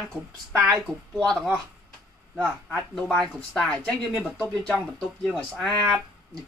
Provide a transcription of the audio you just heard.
គ្រប់ style គ្រប់ពណ៌ទាំងអស់ណាអាចដូរបានគ្រប់ style។ អញ្ចឹងយើងមានបន្ទប់យើងចង់បន្ទប់យើងឲ្យស្អាត។